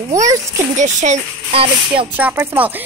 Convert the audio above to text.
Worst condition Abbotsfield Shoppers Mall.